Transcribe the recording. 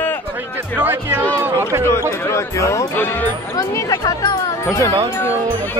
저희 이제 들어갈게요. 앞에 들어갈게요. 언니 잘 갔다 와. 잠시만 나와주세요.